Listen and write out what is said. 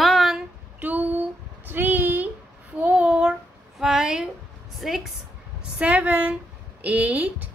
1, 2, 3, 4, 5, 6, 7, 8.